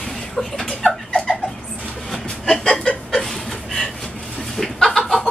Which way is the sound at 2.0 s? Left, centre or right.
Centre.